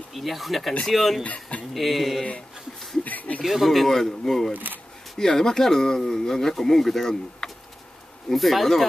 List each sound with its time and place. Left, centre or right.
0.1 s speech: centre
1.2 s speech: left
1.7 s speech: centre
3.0 s a sound: left
3.4 s speech: centre
7.4 s a sound: centre
8.3 s speech: centre